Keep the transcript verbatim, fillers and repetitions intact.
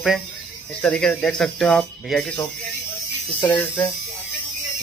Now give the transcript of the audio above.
है। इस तरीके से देख सकते हो आप भैया की शॉप इस तरह से।